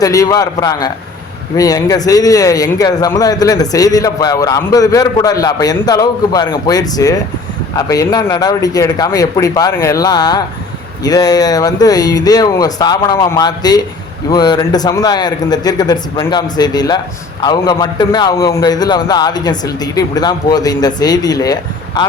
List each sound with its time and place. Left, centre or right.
0.0 s speech: centre